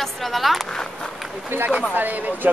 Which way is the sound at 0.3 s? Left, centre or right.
Centre.